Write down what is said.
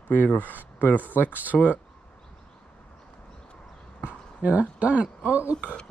Bit of flex to it. You know, don't, oh look,